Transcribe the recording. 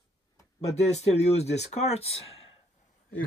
But they still use these carts. You